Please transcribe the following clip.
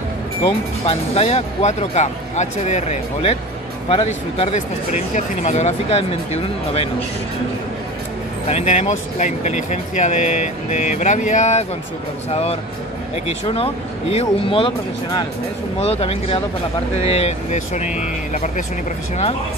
Con pantalla 4K HDR OLED para disfrutar de esta experiencia cinematográfica en 21 novenos. También tenemos la inteligencia de Bravia con su procesador X1 y un modo profesional. Es un modo también creado por la parte de Sony, la parte de Sony profesional.